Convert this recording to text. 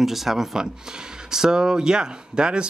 I'm just having fun. So yeah, that is